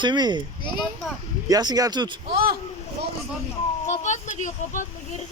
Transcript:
Semih. Yasin gel tut. Ah! Kapatma diyor, kapatma. Geri.